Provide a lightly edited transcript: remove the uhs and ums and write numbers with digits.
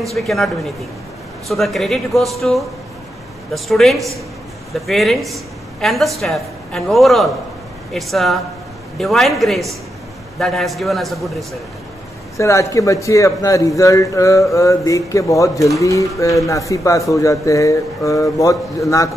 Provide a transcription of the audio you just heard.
We cannot do anything. So the credit goes to the students, the parents and the staff, and overall it's a divine grace that has given us a good result. Sir, आज के बच्चे अपना result देख के बहुत जल्दी नासी पास हो जाते हैं, बहुत नाखुश।